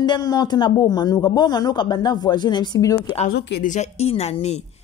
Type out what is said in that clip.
Ndenge moko te na Bo Manoka. Bo Manoka banda voyage na yebisi bino ke azokende déjà une année.